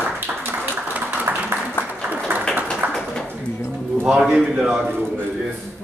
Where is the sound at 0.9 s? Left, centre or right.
Right.